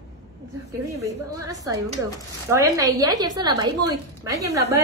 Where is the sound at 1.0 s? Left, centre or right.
Centre.